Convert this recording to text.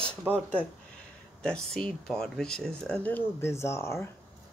About that seed pod, which is a little bizarre.